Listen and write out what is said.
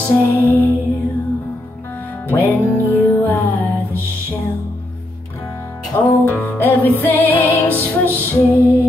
Sale when you are the shelf. Oh, everything's for sale.